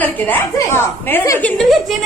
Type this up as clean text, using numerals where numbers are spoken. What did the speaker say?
കളിക്കണേ. നേരെ. എന്ത് വിചാരിച്ചേ?